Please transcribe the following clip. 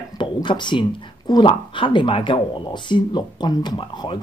補給線，孤立克里米亞嘅俄羅斯陸軍同埋海。